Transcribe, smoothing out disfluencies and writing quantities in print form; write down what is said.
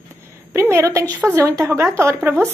Primeiro eu tenho que te fazer um interrogatório para você.